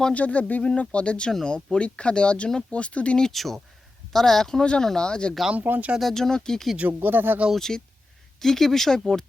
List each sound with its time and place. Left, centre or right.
0.1 s speech: left
3.3 s speech: centre
5.5 s speech: right
6.0 s speech: centre
6.7 s speech: right
7.5 s speech: centre